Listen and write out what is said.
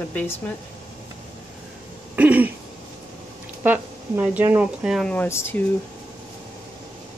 The basement. But my general plan was to